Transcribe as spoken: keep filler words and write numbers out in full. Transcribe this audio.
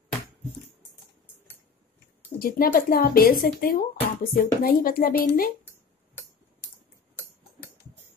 जितना पतला आप बेल सकते हो आप उसे उतना ही पतला बेल लें।